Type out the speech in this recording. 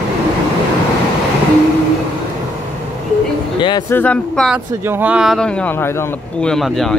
也438次经花东银行台东的不用嘛讲。